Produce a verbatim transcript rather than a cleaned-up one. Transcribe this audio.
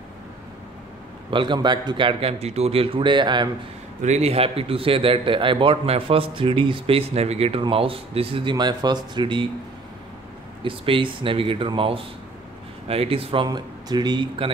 Welcome back to C A D C A M tutorial. Today I am really happy to say that I bought my first three D Space Navigator mouse. This is the my first three D Space Navigator mouse. Uh, it is from three D Connect.